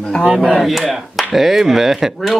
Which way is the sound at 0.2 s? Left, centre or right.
Right.